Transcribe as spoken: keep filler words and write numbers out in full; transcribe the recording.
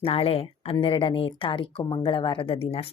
ನಾಳೆ ಹನ್ನೆರಡನೇ ತಾರೀಕು ಮಂಗಳವಾರದ ದಿನ.